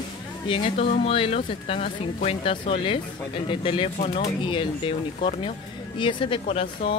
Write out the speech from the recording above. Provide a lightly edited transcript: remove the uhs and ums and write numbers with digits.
Y en estos dos modelos están a 50 soles, el de teléfono y el de unicornio. Y ese de corazón.